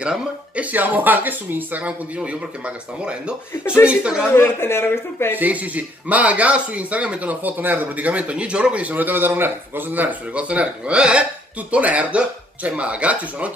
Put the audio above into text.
E siamo anche su Instagram, continuo io perché Maga sta morendo. Su Instagram voler tenere questo pezzo. Sì. Maga su Instagram mette una foto nerd praticamente ogni giorno, quindi se volete vedere un nerd, cosa nerd, sul negozio nerd, tutto nerd, c'è Maga, ci sono anche.